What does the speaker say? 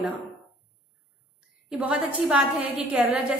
ये बहुत अच्छी बात है कि केरला जैसे।